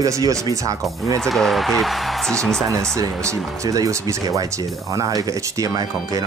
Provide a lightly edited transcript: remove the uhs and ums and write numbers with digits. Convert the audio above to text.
这个是 USB 插孔，因为这个可以执行3人、4人游戏嘛，所以这 USB 是可以外接的。哦，那还有一个 HDMI 孔，可以让。